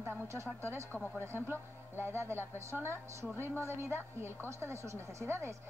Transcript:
Muchos factores como por ejemplo la edad de la persona, su ritmo de vida y el coste de sus necesidades.